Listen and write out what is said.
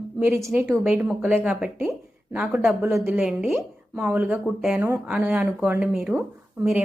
మీరు ఇచ్చిన 2x ముక్కలే కాబట్టి నాకు డబ్బులు వద్దులేండి, మామూలుగా కుట్టాను అని అనుకోండి. మీరు.